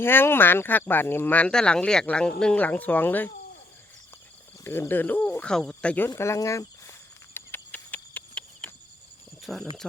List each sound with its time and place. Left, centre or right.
0.0 s speech: left
1.5 s speech: centre
4.6 s speech: left
5.4 s speech: centre
6.1 s speech: left
7.3 s a sound: left
9.4 s speech: centre